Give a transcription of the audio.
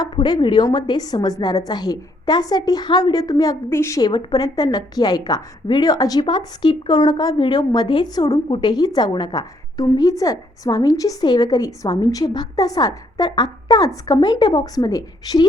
पुढे व्हिडिओमध्ये समजणारच आहे. त्यासाठी हा व्हिडिओ तुम्ही अगदी शेवटपर्यंत नक्की ऐका. व्हिडिओ अजिबात स्किप करू नका, व्हिडिओमध्येच सोडून कुठेही जाऊ नका. तुम्ही जर स्वामींची सेवेकरी, स्वामींचे भक्त असाल तर आत्ताच कमेंट बॉक्समध्ये श्री